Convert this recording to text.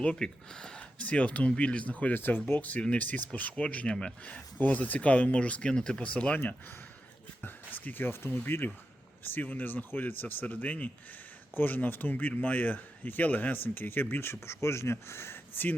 Лопік. Всі автомобілі знаходяться в боксі, вони всі з пошкодженнями. Кого зацікавив, можу скинути посилання. Скільки автомобілів, всі вони знаходяться всередині. Кожен автомобіль має яке легесеньке, яке більше пошкодження. Ціни.